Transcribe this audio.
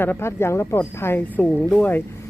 ารพัดอย่างและปลอดภัยสูงด้วย